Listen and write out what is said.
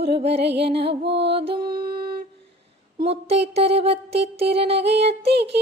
குருபர என ஓதும் முத்தை தருவத்தி திருநகை அத்தி.